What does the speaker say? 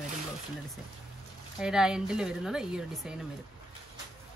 വരും ബ്ലൗസിന്റെ ഡിസൈൻ. കൈയുടെ ആ എൻഡിൽ വരുന്നത് ഈ ഒരു ഡിസൈനും വരും.